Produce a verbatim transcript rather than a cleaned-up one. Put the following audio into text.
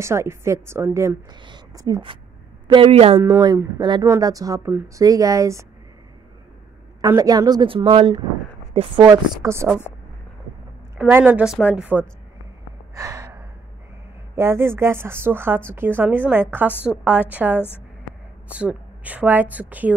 Effects on them. It's been very annoying, and I don't want that to happen. So you guys, I'm not, yeah, I'm just going to man the fort because of, why not just man the fort? Yeah, these guys are so hard to kill. So I'm using my castle archers to try to kill.